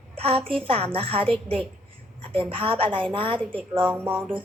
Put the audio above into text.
ภาพที่ 3 นะคะเด็กๆ เป็นภาพอะไรนะเด็กๆลองมองดู